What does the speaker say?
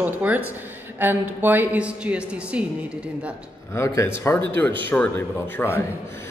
Short words. And why is GSTC needed in that? Okay, it's hard to do it shortly, but I'll try.